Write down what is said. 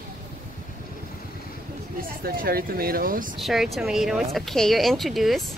This is the cherry tomatoes. Cherry tomatoes. Okay, you introduce.